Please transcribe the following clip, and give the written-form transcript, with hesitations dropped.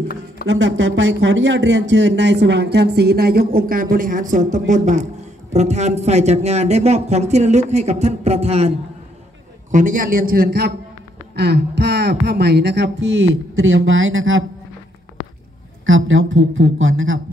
ลำดับต่อไปขออนุญาตเรียนเชิญนายสว่างชันศรีนายกองค์การบริหารส่วนตำบลบากประธานฝ่ายจัดงานได้มอบของที่ระลึกให้กับท่านประธาน ขออนุญาตเรียนเชิญครับ ผ้าใหม่นะครับที่เตรียมไว้นะครับ ครับเดี๋ยวผูกก่อนนะครับ